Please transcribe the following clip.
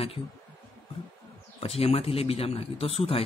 નાખ્યું, પછી એમાંથી લઈ બીજામાં નાખ્યું, તો શું થાય?